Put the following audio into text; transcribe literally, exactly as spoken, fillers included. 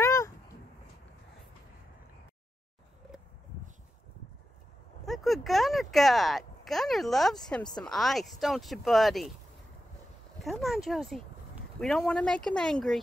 Look what Gunner got. Gunner loves him some ice, don't you, buddy? Come on, Josie. We don't want to make him angry.